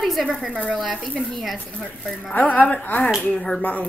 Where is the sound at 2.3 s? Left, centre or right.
Left.